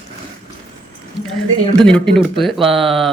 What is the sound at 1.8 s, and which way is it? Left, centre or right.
Speech, centre.